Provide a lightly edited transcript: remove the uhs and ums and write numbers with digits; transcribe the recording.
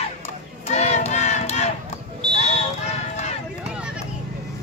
Semangat!